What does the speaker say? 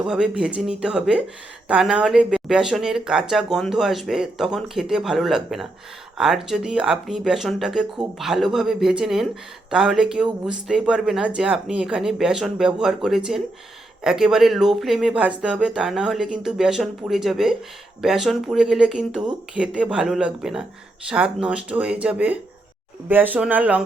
ভালোভাবে ভেজে নিতে হবে, তা না হলে বেসনের কাঁচা গন্ধ আসবে, তখন খেতে ভালো লাগবে না। আর যদি আপনি বেসনটাকে খুব ভালোভাবে ভেজে নেন তাহলে কেউ বুঝতেই পারবে না যে আপনি এখানে বেসন ব্যবহার করেছেন। একেবারে লো ফ্লেমে ভাজতে হবে, তা না হলে কিন্তু বেসন পুড়ে যাবে। বেসন পুড়ে গেলে কিন্তু খেতে ভালো লাগবে না, স্বাদ নষ্ট হয়ে যাবে। বেসন আর লঙ্কা।